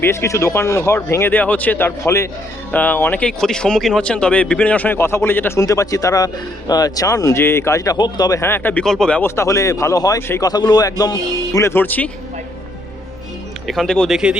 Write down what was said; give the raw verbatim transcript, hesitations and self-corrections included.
বেশ কিছু দোকান ঘর ভেঙে দেওয়া হচ্ছে, তার ফলে আহ, অনেকেই ক্ষতির সম্মুখীন হচ্ছেন। তবে বিভিন্ন জনের সঙ্গে কথা বলে যেটা শুনতে পাচ্ছি, তারা আহ, চান যে এই কাজটা হোক, তবে হ্যাঁ, একটা বিকল্প ব্যবস্থা হলে ভালো হয়। সেই কথাগুলো একদম তুলে ধরছি, এখান থেকেও দেখিয়ে দিই।